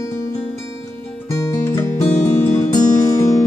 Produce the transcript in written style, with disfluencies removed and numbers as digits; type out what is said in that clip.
(no speech)